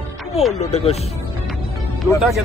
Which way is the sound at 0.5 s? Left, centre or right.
Centre.